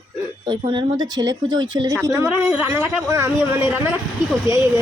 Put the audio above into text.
তো ওই ফোনের মধ্যে ছেলে খুঁজে ওই ছেলের কি 7 নম্বরে আমি রানাঘাটে, আমি মানে রানাঘাট কি করছি এই।